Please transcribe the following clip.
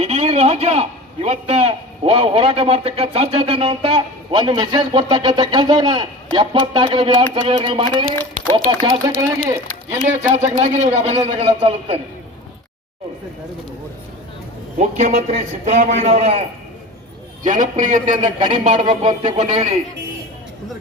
ಇಡೀ ರಾಜ್ಯ ಇವತ್ತ ಹೋರಾಟ ಮಾಡ್ತಕ್ಕಂಥ ಸಾಧ್ಯತೆ ಅನ್ನುವಂತ ಒಂದು ಮೆಸೇಜ್ ಕೊಡ್ತಕ್ಕಂಥ ಕೆಲಸವನ್ನ 74ರ ವಿಧಾನಸಭೆಯಲ್ಲಿ ನೀವು ಮಾಡಿರಿ. ಒಬ್ಬ ಶಾಸಕನಾಗಿ, ಜಿಲ್ಲೆಯ ಶಾಸಕನಾಗಿ ನಿಮಗೆ ಅಭಿನಂದನೆಗಳನ್ನು ಸಲ್ಲಿಸ್ತೇನೆ. ಮುಖ್ಯಮಂತ್ರಿ ಸಿದ್ದರಾಮಯ್ಯನವರ ಜನಪ್ರಿಯತೆಯನ್ನು ಕಡಿಮೆ ಮಾಡಬೇಕು ಅಂತ ತಿಳ್ಕೊಂಡು ಹೇಳಿ.